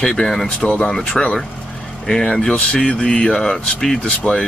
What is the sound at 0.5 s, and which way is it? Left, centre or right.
Speech, left.